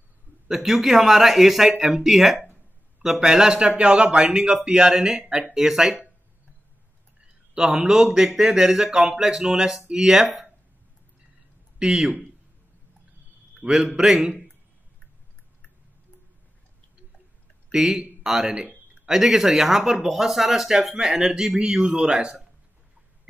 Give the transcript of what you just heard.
तो क्योंकि हमारा ए साइट एम्प्टी है तो पहला स्टेप क्या होगा, binding of tRNA at A site. तो हम लोग देखते हैं there is a complex known as EFTU will bring tRNA। अरे देखिए सर, यहां पर बहुत सारा स्टेप्स में एनर्जी भी यूज हो रहा है सर।